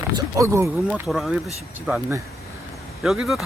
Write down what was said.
자, 어이구, 이거 뭐 돌아가기도 쉽지도 않네. 여기도.